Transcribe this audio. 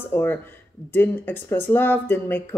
or didn't express love, didn't make